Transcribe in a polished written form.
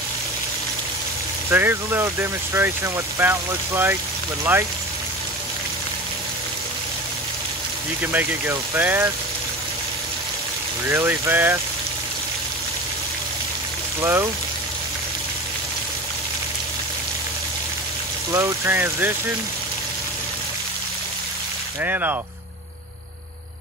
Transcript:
So here's a little demonstration what the fountain looks like with lights. You can make it go fast, really fast, slow, slow transition, and off.